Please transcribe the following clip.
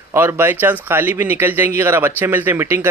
और by chance खाली भी निकल जाएंगी अगर आप अच्छे मिलते मीटिंग।